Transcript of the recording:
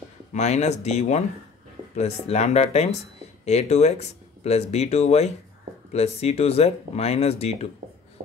Minus d1 plus lambda times a2x plus b2y plus c2z minus d2.